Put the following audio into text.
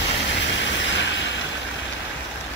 (no speech)